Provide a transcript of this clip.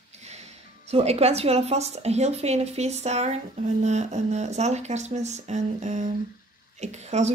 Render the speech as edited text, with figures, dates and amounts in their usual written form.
Zo, ik wens jullie alvast een heel fijne feestdagen, een zalig Kerstmis en ik ga zo.